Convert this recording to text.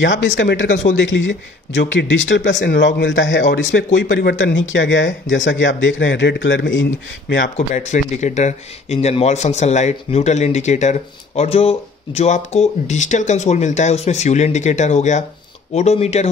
यहाँ पे इसका मीटर कंसोल देख लीजिए, जो कि digital plus analogue मिलता है और इसमें कोई परिवर्तन नहीं किया गया है। जैसा कि आप देख रहे हैं रेड कलर में आपको battery indicator, engine malfunction light, neutral indicator और जो आपको डिजिटल कंसोल मिलता है उसमें फ्यूल इंडिकेटर हो गया, ओडोमीटर।